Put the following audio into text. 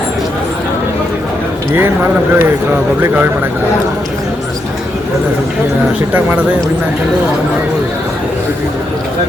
ಏನು ಮಾಡಿ ನಮ್ಮ ಕೈ ಪಬ್ಲಿಕ್ ಅವಾಯ್ಡ್ ಮಾಡೋಕ್ಕಾಗಲ್ಲ ಅಷ್ಟೇ. ಎಲ್ಲ ಸ್ವಲ್ಪ ಸ್ಟ್ರಿಕ್ಟಾಗಿ ಮಾಡೋದೇ ವಿನ್ ಹಾಕೊಂಡು ಮಾಡ್ಬೋದು.